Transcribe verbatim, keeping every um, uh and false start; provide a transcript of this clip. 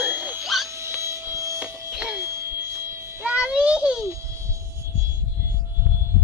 Mommy.